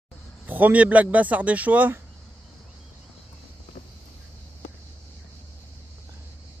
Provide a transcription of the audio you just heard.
Premier black bass ardéchois.